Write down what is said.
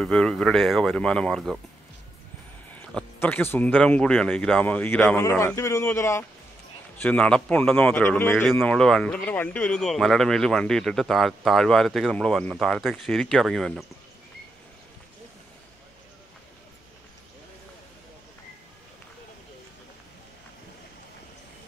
ഇവരുടെ ഏക വരുമാന മാർഗം. അത്രയ്ക്ക് സുന്ദരം കൂടിയാണ് ഈ ഗ്രാമം കാണാൻ. പക്ഷെ നടപ്പുണ്ടെന്ന് മാത്രമേ ഉള്ളൂ. മേളിൽ നമ്മൾ മലയുടെ മേളിൽ വണ്ടി ഇട്ടിട്ട് താഴ്വാരത്തേക്ക് നമ്മൾ വരണം. താഴത്തേക്ക് ശരിക്കും ഇറങ്ങി വരണം.